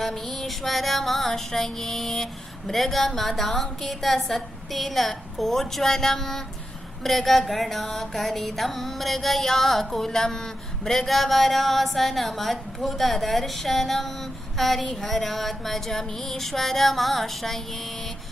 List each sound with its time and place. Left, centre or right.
0.0 s a woman's voice: centre
7.0 s music: centre